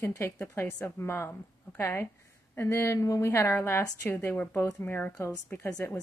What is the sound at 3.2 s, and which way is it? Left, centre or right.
A woman's voice, left.